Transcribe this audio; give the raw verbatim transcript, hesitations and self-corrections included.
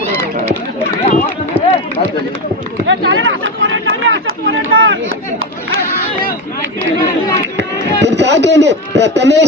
पुढचा चेंडू प्रथमेश.